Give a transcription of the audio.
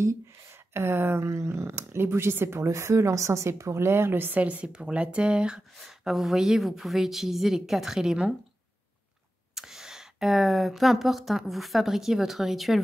Les bougies, c'est pour le feu, l'encens, c'est pour l'air, le sel, c'est pour la terre. Enfin, vous voyez, vous pouvez utiliser les quatre éléments. Peu importe, hein, vous fabriquez votre rituel.